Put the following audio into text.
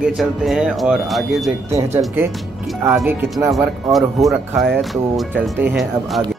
आगे चलते हैं और आगे देखते हैं चल के कि आगे कितना वर्क और हो रखा है। तो चलते हैं अब आगे।